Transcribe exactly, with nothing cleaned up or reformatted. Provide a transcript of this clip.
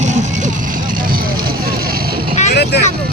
আমি খাবো।